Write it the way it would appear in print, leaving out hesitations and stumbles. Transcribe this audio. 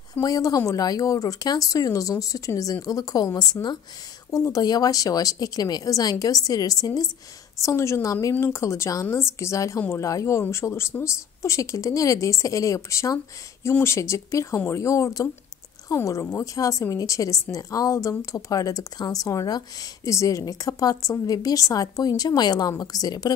Mayalı hamurlar yoğururken suyunuzun, sütünüzün ılık olmasına, unu da yavaş yavaş eklemeye özen gösterirseniz sonucundan memnun kalacağınız güzel hamurlar yoğurmuş olursunuz. Bu şekilde neredeyse ele yapışan yumuşacık bir hamur yoğurdum. Hamurumu kasemin içerisine aldım. Toparladıktan sonra üzerini kapattım ve 1 saat boyunca mayalanmak üzere bıraktım.